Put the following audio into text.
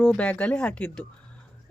ಬ್ಯಾಗಲ್ಲಿ ಹಾಕಿದ್ದು.